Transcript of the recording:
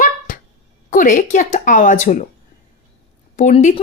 ফট করে কি একটা আওয়াজ হলো। পণ্ডিত।